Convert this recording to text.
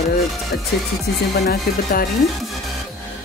अच्छी अच्छी चीज़ें बना के बता रही हूँ।